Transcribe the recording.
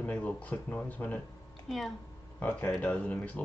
Make a little click noise when it... Yeah. Okay, it does, and it makes a little